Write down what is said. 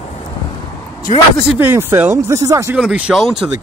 Do you realise this is being filmed? This is actually going to be shown to the